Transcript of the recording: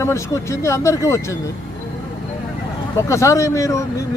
మనిషికి వచ్చింది, అందరికీ వచ్చింది. ఒక్కసారి మీరు.